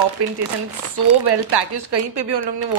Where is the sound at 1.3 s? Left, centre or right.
Right.